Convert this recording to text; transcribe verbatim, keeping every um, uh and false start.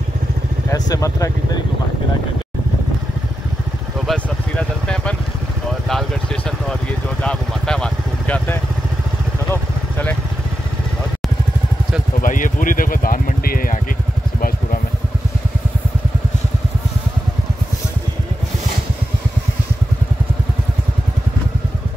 ऐसे मथुरा की इधर ही घुमा के रखे। तो बस अब सीधा चलते हैं अपन और लालगढ़ स्टेशन और ये जो जहाँ घुमाता है वहाँ घूम के आते हैं। तो चलो चले चल। तो भाई ये पूरी देखो धान मंडी है यहाँ की सुभाषपुरा में।